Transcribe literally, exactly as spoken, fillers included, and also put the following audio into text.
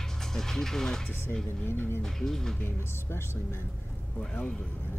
But people like to say the Nanny Nanny Boo Boo game, especially men who are elderly, and